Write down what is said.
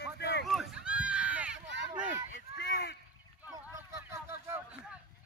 It's good. Come on, go, go, go, go, go.